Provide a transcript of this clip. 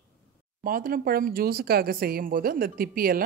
மாதுளம்பழம் ஜூஸுக்காக செய்யும்போது அந்த திப்பியெல்லாம்